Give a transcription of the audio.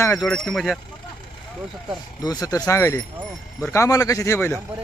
सांगा जोडाची किंमत ह्या? 270. 270 सांगायले. बरं, कामाला कसे हे बैल?